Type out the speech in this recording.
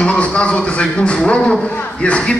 Розказувати, за яку воду є схід.